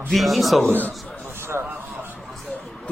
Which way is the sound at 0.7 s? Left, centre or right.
Right.